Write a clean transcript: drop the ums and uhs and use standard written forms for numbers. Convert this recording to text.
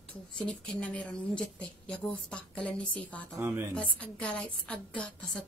Siniif kennameera nuun jette yaa gooftaa galanni siif haa ta'u. አሜን። በጸጋ ላይ ጸጋ ተሰጥቶ።